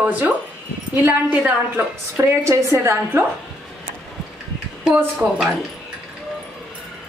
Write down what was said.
రోజు ఇలాంటి దాంట్లో స్ప్రే చేసే దాంట్లో పోసుకోవాలి.